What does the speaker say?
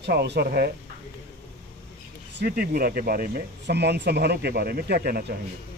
अच्छा अवसर है। स्वीटी बूरा के बारे में, सम्मान समारोह के बारे में क्या कहना चाहेंगे?